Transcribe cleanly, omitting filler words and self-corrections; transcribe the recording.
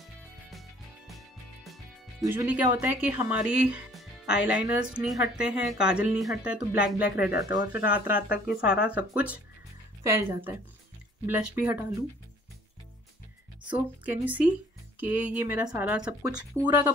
Usually क्या होता है कि हमारी आईलाइनर्स नहीं हटते हैं, काजल नहीं हटता है, तो ब्लैक ब्लैक रह जाता है और फिर रात रात तक ये सारा सब कुछ फैल जाता है। ब्लश भी हटा लूँ। सो can you see कि ये मेरा सारा सब कुछ पूरा का